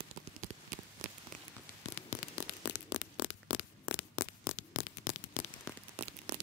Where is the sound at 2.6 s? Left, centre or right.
Left.